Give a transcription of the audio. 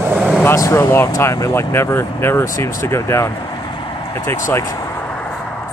Lasts for a long time. It like never, never seems to go down. It takes like